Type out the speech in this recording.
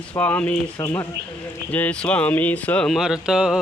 Swami Samarth, Jai Swami Samarth.